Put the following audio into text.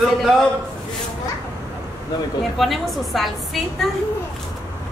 Le ponemos su salsita.